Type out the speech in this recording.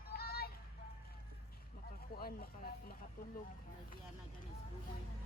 Makakuan, makatulog. Nagyan na ganis buboy.